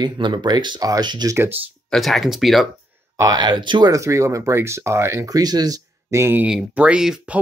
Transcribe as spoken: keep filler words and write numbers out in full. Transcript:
Limit breaks, uh, she just gets attack and speed up. Uh, at a two out of three limit breaks, uh, increases the Brave